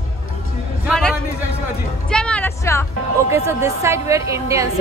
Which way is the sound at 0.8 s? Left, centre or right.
Centre.